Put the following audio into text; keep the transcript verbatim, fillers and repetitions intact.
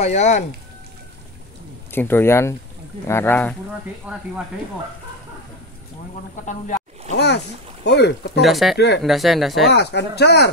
Lumayan. Sing doyan ngarah. Ora diwadahi kok. Awas. Oi, ketok. Ndase, ndase, ndase. Awas, kancar.